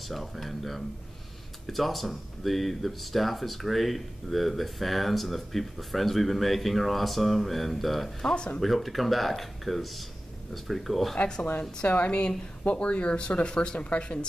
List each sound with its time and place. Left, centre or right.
0.1 s speech: centre
8.2 s speech: centre
8.5 s speech: centre
11.8 s speech: left